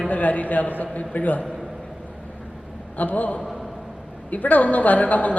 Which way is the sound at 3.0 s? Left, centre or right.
Left.